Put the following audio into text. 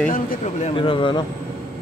Não, não tem problema. Tem problema não?